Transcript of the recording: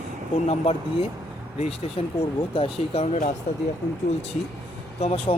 Phone number দিয়ে registration করব। তা সেই কারণে রাস্তা দিয়ে এখন চলছি। তো আমার সঙ্গে।